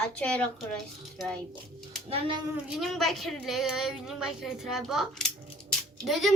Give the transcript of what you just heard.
아처 헤라클레스 드라이버. 나는 위닝 발키리 레이어의 위닝 발키리 드라이버. 레전드.